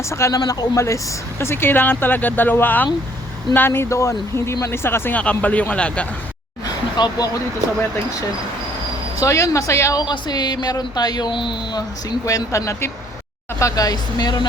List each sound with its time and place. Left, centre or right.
0.0 s speech: left
0.4 s speech: left
1.4 s speech: left
5.1 s speech: left
6.9 s speech: left
9.1 s speech: left
9.9 s speech: left
12.2 s speech: left